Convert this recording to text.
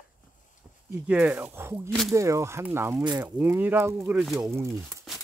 이게 혹인데요. 한 나무에 옹이라고 그러죠. 옹이.